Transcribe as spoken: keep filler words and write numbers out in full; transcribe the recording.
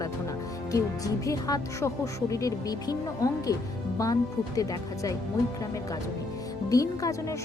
আরাধনা। কেউ জিভে হাত সহ শরীরের বিভিন্ন অঙ্গে বান ফুটতে দেখা যায় মৈগ্রামের গাজনে। দিন গাজনের।